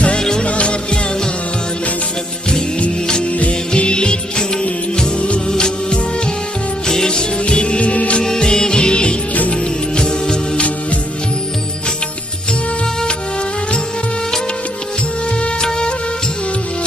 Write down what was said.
കരുണാർദ്രമാനസ നിന്നെ വിളിക്കുന്നു, യേശു നിന്നെ വിളിക്കുന്നു.